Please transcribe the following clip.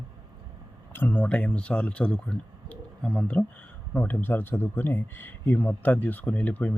108 సార్లు చదువుకోండి. ఆ మంత్రం 108 సార్లు చదువుకొని ఈ మొత్తాన్ని తీసుకొని వెళ్ళిపోయి.